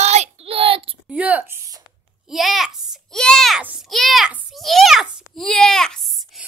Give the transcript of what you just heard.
Yes. Yes. Yes. Yes. Yes. Yes.